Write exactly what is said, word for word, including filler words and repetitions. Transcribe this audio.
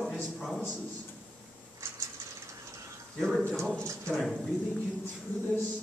His promises? Do you ever doubt, can I really get through this?